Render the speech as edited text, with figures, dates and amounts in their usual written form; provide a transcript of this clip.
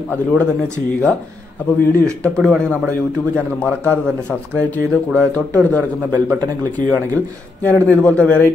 അതിലൂടെ തന്നെ ചെയ്യുക. അപ്പോൾ വീഡിയോ ഇഷ്ടപ്പെടുവാണെങ്കിൽ നമ്മുടെ യൂട്യൂബ് ചാനൽ മറക്കാതെ തന്നെ സബ്സ്ക്രൈബ് ചെയ്ത് കൂടാതെ തൊട്ടടുത്ത് കിടക്കുന്ന ബെൽ ബട്ടണും ക്ലിക്ക് ചെയ്യുകയാണെങ്കിൽ ഞാനിടുന്ന ഇതുപോലത്തെ വെറൈറ്റി